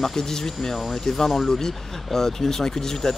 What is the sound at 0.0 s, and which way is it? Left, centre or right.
Speech, centre.